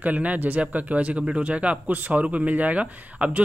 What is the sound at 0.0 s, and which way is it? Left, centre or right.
Speech, right.